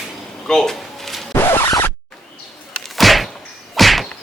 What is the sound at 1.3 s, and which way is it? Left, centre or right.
Zipper, left.